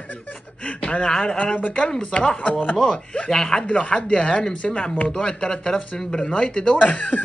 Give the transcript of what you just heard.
أنا عارف، أنا بتكلم بصراحة والله، يعني لو حد يا هانم سمع موضوع ال 3000 سن برنايت دول.